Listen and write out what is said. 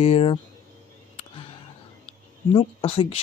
Nope, I think.